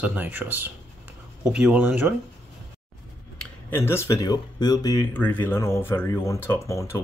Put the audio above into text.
Nitrus. Hope you all enjoy. In this video, we'll be revealing our very own top mount to